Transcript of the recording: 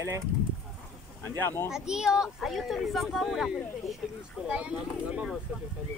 Andiamo? Addio, aiuto, mi fa paura quel pesce. La mamma sta cercando.